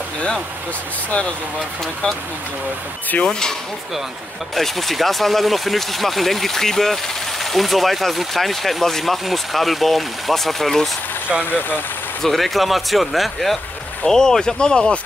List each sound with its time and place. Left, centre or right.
3.3 s speech: centre
4.6 s speech: centre
12.2 s speech: centre
14.0 s speech: centre